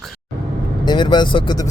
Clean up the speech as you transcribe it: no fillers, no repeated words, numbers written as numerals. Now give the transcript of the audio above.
Emir, ben Sokrat'ı.